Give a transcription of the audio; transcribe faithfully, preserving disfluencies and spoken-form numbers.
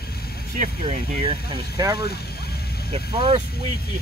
shifter in here and it's covered. The first week he